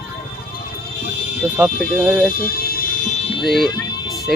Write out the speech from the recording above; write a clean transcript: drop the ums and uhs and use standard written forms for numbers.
তো সব ফিটিং হয়ে গেছে। যে।